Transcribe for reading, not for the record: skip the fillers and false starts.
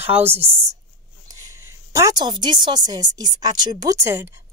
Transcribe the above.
Houses. Part of this success is attributed.